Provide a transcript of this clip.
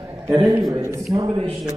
At any rate, it's a combination of